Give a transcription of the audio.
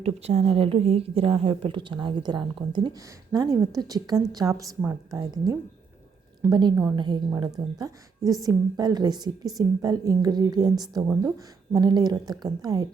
YouTube channel ಎಲ್ಲರೂ ಹೇಗಿದ್ದೀರಾ? Hope ಎಲ್ಲರೂ ಚೆನ್ನಾಗಿದ್ದೀರಾ ಅಂದ್ಕೊತೀನಿ. ನಾನಿವತ್ತು ಚಿಕನ್ ಚಾಪ್ಸ್ ಮಾಡ್ತಾಯಿದ್ದೀನಿ. ಬನ್ನಿ ನೋಡೋಣ ಹೇಗೆ ಮಾಡೋದು ಅಂತ. ಇದು simple recipe, simple ingredients ತೊಗೊಂಡು ಮನೇಲೇ ಇರತಕ್ಕಂಥ ಐಟಮ್.